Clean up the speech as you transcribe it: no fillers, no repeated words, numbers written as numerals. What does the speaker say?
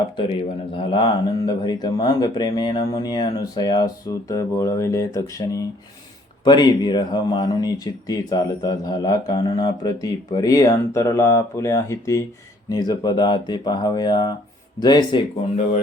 प्राप्त रेवण झाला आनंद भरित. मग प्रेमेन मुनी अनुसया सूत बोळविले तक्षणी. परी विरह मानुनी चित्ती चालता झाला कानना प्रती. परी अंतरला आपुल्या हिती निजपदा ते पाहावया. जैसे कोंडवळे.